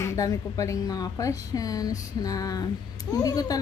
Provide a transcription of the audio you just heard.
Ang dami ko pa rin mga questions na hindi ko talaga.